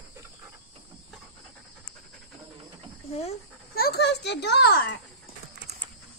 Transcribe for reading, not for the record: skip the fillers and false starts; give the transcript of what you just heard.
Who closed the door?